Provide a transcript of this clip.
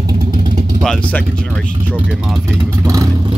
By the second generation Strawberry Mafia, he was fine.